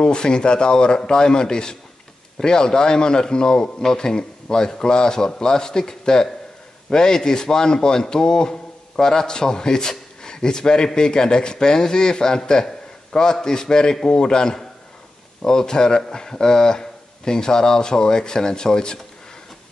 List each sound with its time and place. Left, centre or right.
0.0 s a man's voice: left